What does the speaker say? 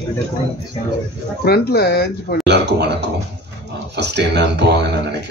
ஃப்ரண்ட்ல. எல்லாருக்கும் வணக்கம். ஃபர்ஸ்ட் என்ன அனுப்புவாங்கன்னு நான் நினைக்கிறேன்.